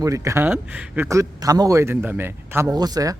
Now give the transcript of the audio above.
보니까 그 다 먹어야 된다며. 다 먹었어요?